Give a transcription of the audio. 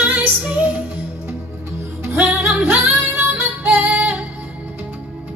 Me when I'm lying on my bed.